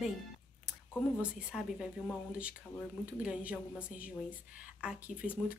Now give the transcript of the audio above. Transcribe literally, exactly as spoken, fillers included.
Bem, como vocês sabem, vai vir uma onda de calor muito grande em algumas regiões. Aqui fez muito